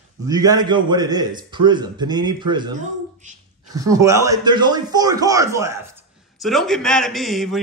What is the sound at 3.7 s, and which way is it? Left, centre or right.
A man's voice, centre.